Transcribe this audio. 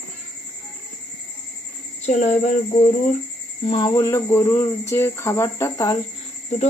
চলো এবার গরুর, মা বললো গরুর যে খাবারটা তার দুটো।